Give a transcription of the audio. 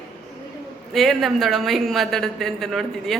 ಏನು ನಮ್ಮ ದೊಡ್ಡಮ್ಮ ಹಿಂಗೆ ಮಾತಾಡುತ್ತೆ ಅಂತ ನೋಡ್ತಿದ್ಯಾ?